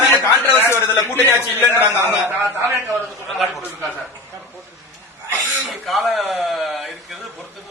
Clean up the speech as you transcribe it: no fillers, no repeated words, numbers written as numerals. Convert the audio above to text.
Controversy வருதுல்ல, கூட்டணி ஆட்சி இல்லைன்றாங்க அவங்க. கால இருக்கிறது பொறுத்து.